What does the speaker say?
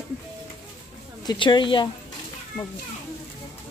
Chicheria. Mag.